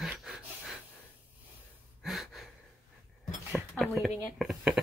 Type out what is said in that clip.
I'm leaving it.